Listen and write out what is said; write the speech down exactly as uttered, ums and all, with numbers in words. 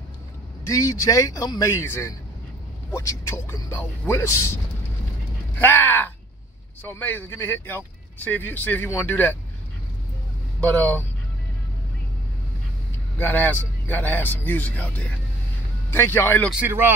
D J Amazing. What you talking about, Willis? Ha! So Amazing, give me a hit, yo. See if you see if you wanna do that. But uh, gotta have some, gotta have some music out there. Thank y'all. Hey, look, see the rod.